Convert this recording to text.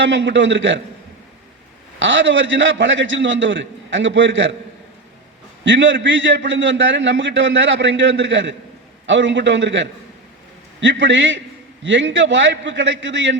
உங்ககிட்ட வந்திருக்கார். ஆதவ் அர்ஜுனா பல கட்சியிலிருந்து வந்தவர், அங்க போயிருக்கார். இன்னொரு பிஜேபியிலிருந்து வந்தாரு, நம்ம கிட்ட வந்தாரு, அப்புறம் இங்க வந்திருக்காரு, அவர் உங்ககிட்ட வந்திருக்காரு. இப்படி எங்க வாய்ப்பு கிடைக்குது.